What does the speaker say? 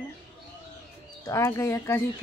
तो आ गई है कढ़ी।